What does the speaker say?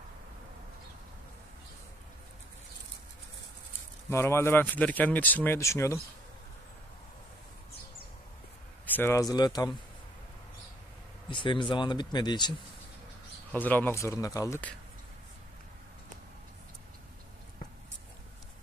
Normalde ben fideleri kendim yetiştirmeyi düşünüyordum. Sera hazırlığı tam istediğimiz zamanda bitmediği için hazır almak zorunda kaldık.